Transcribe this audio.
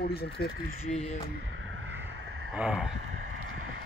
40s and 50s GM. Wow.